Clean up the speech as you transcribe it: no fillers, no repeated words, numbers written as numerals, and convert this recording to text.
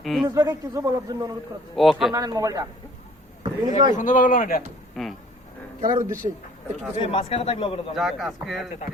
ইউনুস ভাইকে কিছু বলার জন্য অনুরোধ করছি। ওকে। ইউনুস ভাই, সুন্দরভাবে এটা। খেলার উদ্দেশ্যে একটু কিছু। মাঝখানে থাকলে হবে না। যাক, আজকের।